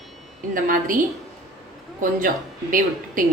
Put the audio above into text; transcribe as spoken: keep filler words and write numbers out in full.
இந்த மாதிரி கொஞ்சம் இப்படியே விட்டுட்டிங்க.